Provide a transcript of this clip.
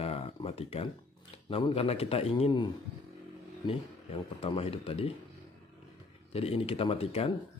Matikan. Namun karena kita ingin ini yang pertama hidup tadi, jadi ini kita matikan.